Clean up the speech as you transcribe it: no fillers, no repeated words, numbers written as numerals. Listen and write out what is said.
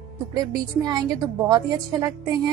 टुकड़े बीच में आएंगे तो बहुत ही अच्छे लगते हैं।